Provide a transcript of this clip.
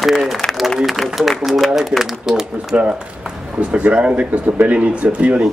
L'amministrazione comunale che ha avuto questa grande, questa bella iniziativa di